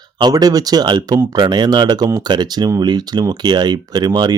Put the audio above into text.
അവിടെ വെച്ച് അല്പം പ്രണയനാടകം, കരച്ചിലും വിളിച്ചിലുമൊക്കെയായി പെരുമാറി.